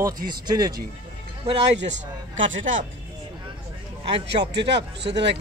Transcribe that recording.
Northeast Trilogy, but I just cut it up and chopped it up so that I